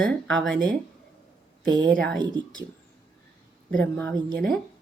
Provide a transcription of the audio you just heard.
അവന് പേരായിരിക്കും. ബ്രഹ്മാവിങ്ങനെ.